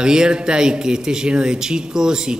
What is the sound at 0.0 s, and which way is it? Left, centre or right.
Speech, centre.